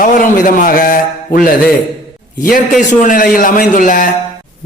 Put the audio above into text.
கவரும் விதமாக உள்ளது. இயற்கை சூழ்நிலையில் அமைந்துள்ள.